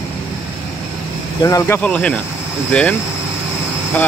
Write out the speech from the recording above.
قلنا القفل هنا زين.